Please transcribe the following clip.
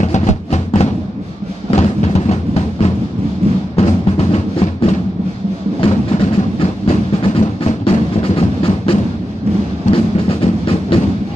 (no speech)